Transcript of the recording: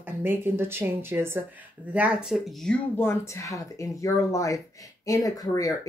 And making the changes that you want to have in your life, in a career.